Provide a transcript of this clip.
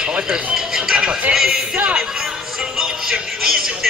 It sucks. Solution isn't.